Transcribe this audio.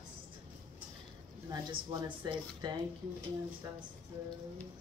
And I just want to say thank you, ancestors.